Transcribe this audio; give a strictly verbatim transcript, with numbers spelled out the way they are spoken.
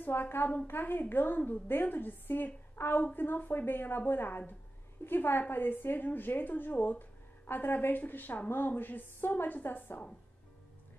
Acabam carregando dentro de si algo que não foi bem elaborado e que vai aparecer de um jeito ou de outro, através do que chamamos de somatização.